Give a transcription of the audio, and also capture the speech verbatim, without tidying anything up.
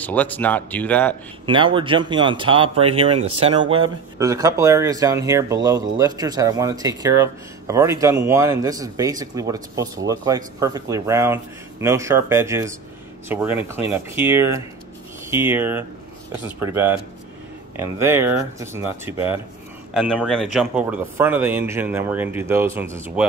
So let's not do that. Now we're jumping on top right here in the center web. There's a couple areas down here below the lifters that I want to take care of. I've already done one, and this is basically what it's supposed to look like. It's perfectly round, no sharp edges. So we're gonna clean up here, here. This is pretty bad. And there, this is not too bad. And then we're gonna jump over to the front of the engine, and then we're gonna do those ones as well.